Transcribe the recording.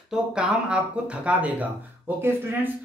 तो काम आपको थका देगा। Okay students.